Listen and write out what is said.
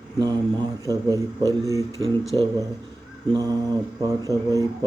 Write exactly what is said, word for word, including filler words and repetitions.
నా మాటవై పలికించవా, నా పాటవై.